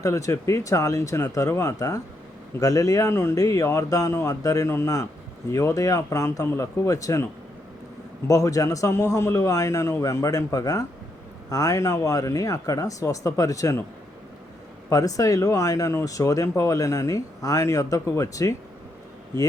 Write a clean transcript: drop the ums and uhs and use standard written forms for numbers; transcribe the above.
మాటలు చెప్పి చాలించిన తరువాత గలిలయ నుండి యొర్దాను అద్దరినున్న యూదయ ప్రాంతములకు వచ్చెను. బహు జనసమూహములు ఆయనను వెంబడింపగా ఆయన వారిని అక్కడ స్వస్థపరిచెను. పరిసయ్యులు ఆయనను శోధింపవలెనని ఆయన యొద్దకు వచ్చి, ఏ